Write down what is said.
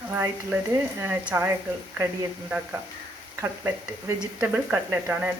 ആയിട്ടുള്ളൊരു ചായ കടി ഉണ്ടാക്കാം. Cutlet, vegetable കട്ട്ലറ്റാണ്.